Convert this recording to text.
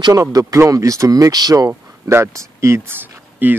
Function of the plumb is to make sure that it is.